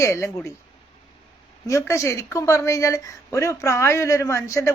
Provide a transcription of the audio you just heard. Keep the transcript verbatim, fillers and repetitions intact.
എല്ലാം കൂടി. നീയൊക്കെ ശരിക്കും പറഞ്ഞു കഴിഞ്ഞാൽ ഒരു പ്രായമുള്ള ഒരു മനുഷ്യന്റെ.